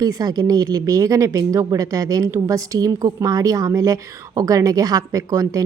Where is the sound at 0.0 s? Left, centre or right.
Right.